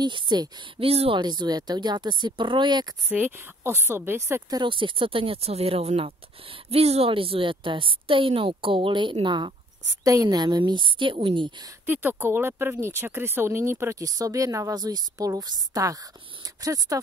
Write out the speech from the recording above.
Si vizualizujete, uděláte si projekci osoby, se kterou si chcete něco vyrovnat. Vizualizujete stejnou kouli na stejném místě u ní. Tyto koule první čakry jsou nyní proti sobě, navazují spolu vztah. Představ